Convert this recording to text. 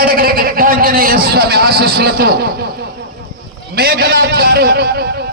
గిట్టాంజనేయ స్వామి ఆశీస్సులతో మేఘనాథ్ గారు.